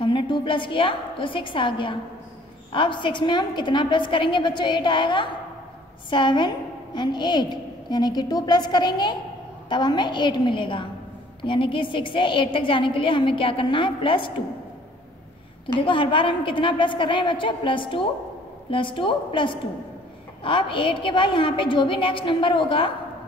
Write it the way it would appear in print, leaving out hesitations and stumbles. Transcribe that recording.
हमने 2 प्लस किया तो 6 आ गया। अब 6 में हम कितना प्लस करेंगे बच्चों 8 आएगा? 7 एंड 8, यानी कि 2 प्लस करेंगे तब हमें 8 मिलेगा। तो यानी कि 6 से 8 तक जाने के लिए हमें क्या करना है, +2। तो देखो हर बार हम कितना प्लस कर रहे हैं बच्चों, +2 +2 +2। अब 8 के बाद यहाँ पे जो भी नेक्स्ट नंबर होगा।